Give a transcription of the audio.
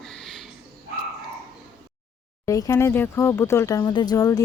এখানে দেখো বোতলটার মধ্যে জল দিয়ে।